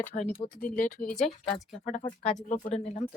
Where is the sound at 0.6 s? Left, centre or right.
Left.